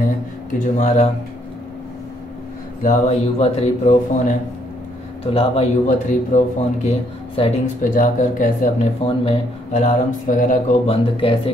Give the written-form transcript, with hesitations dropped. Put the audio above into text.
कि जो हमारा लावा युवा 3 प्रो फ़ोन है, तो लावा युवा 3 प्रो फ़ोन के सेटिंग्स पे जाकर कैसे अपने फ़ोन में अलार्म्स वगैरह को बंद कैसे।